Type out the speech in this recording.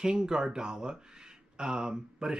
King Gardala, but it